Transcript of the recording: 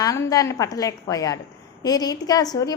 ఆనందాన్ని పట్టలేకపోయాడు. ఈ రీతిగా సూర్య.